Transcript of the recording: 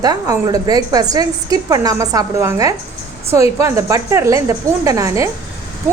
தான் அவங்களோட பிரேக்ஃபாஸ்ட்டை ஸ்கிப் பண்ணாமல் சாப்பிடுவாங்க. ஸோ இப்போ அந்த பட்டரில் இந்த பூண்டை நான்.